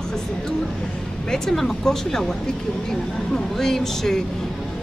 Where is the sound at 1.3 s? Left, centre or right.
Centre.